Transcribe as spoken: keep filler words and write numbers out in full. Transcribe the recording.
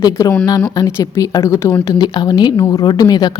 దగ్గర ఉన్నాను అని చెప్పి అడుగుతూ ఉంటుంది. అవని, నువ్వు రోడ్డు మీద.